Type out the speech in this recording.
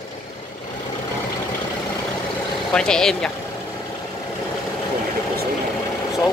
Con này chạy êm nhỉ? Con này được số. Số.